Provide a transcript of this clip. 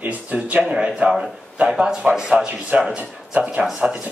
is to generate a diversified search result that can satisfy.